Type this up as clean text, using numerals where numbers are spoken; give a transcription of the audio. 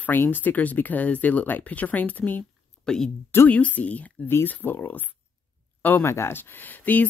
Frame stickers because they look like picture frames to me. But do you see these florals? Oh my gosh. These